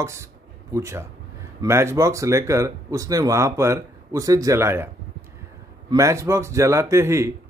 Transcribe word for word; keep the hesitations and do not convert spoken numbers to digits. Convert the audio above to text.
पूछा। Match box लेकर उसने वहां पर उसे जलाया। मैच बॉक्स जलाते ही।